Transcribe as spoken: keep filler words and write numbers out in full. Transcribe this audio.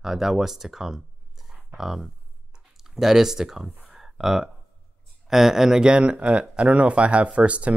uh, that was to come. Um, that is to come. Uh, and, and again, uh, I don't know if I have First Timothy.